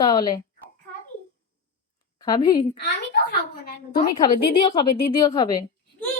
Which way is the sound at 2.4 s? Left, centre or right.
Centre.